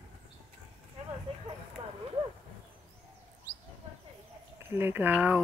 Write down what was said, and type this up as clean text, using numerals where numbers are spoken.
Que legal.